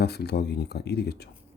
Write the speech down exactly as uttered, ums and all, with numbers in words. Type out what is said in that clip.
일 더하기 이니까 일이겠죠.